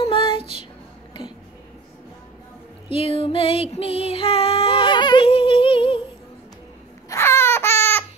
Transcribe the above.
Much. Okay. You make me happy.